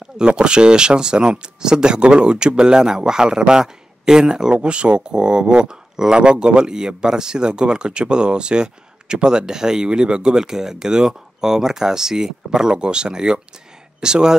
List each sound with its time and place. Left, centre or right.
0.2 s speech: right
2.0 s speech: right
4.6 s speech: right